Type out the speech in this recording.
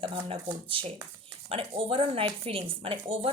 ভাবনা করছে, মানে overall night feelings, মানে ওভার।